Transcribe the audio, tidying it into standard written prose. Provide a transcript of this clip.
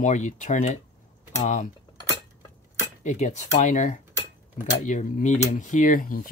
More you turn it, it gets finer. You got your medium here. You